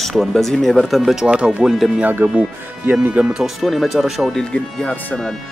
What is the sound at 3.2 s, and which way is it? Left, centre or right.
Speech, right.